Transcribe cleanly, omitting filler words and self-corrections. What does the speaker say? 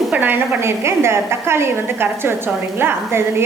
இப்போ நான் என்ன பண்ணியிருக்கேன், இந்த தக்காளியை வந்து கரைச்சி வச்சோம் இல்லைங்களா, அந்த இதுலேயே.